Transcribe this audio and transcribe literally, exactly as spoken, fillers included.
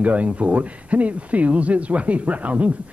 Going forward, and it feels its way round.